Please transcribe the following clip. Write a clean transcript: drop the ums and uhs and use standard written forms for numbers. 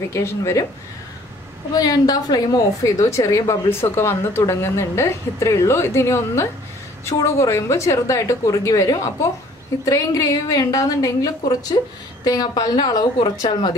Notification വരും. അപ്പോൾ ഞാൻ എന്താ ഫ്ലെയിം ഓഫ് ചെയ്തു. ചെറിയ ബബിൾസൊക്കെ വന്ന് തുടങ്ങുന്നുണ്ട്. ഇത്രയേ ഉള്ളൂ. ഇതിനി ഒന്ന് ചൂട് കുറയുമ്പോൾ ചെറുതായിട്ട് കുറുകി വരും. അപ്പോൾ ഇത്രയും ഗ്രേവി വേണ്ടാന്നുണ്ടെങ്കിൽ കുറച്ച് തേങ്ങാപ്പാലിന്റെ അളവ് കുറച്ചാൽ മതി.